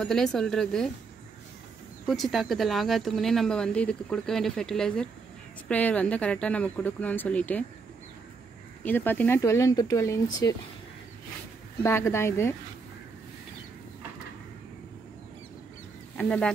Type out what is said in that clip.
முதலே சொல்கிறது, பூச்சி தாக்குதல் ஆகாததுக்கு முன்னே நம்ம வந்து இதுக்கு கொடுக்க வேண்டிய ஃபெர்டிலைசர் ஸ்ப்ரேயர் வந்து கரெக்டாக நம்ம கொடுக்கணும்னு சொல்லிட்டு. இது பார்த்திங்கன்னா 12 into 12 inch back தான் இது. அந்த பேக்.